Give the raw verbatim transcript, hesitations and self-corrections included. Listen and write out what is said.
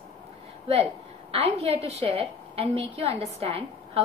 Well, I am here to share and make you understand how